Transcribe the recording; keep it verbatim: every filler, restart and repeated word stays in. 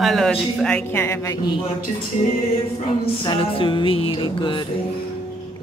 Allergic, so I can't ever eat. That looks really good.